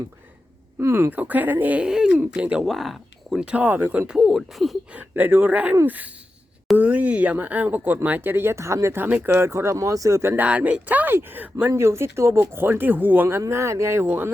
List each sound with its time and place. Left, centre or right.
0.8 s speech: right
1.1 s speech: right
1.9 s a sound: centre
2.3 s speech: centre
2.6 s speech: centre
4.2 s speech: centre
4.9 s speech: right
9.0 s speech: right
10.3 s speech: right
13.5 s speech: right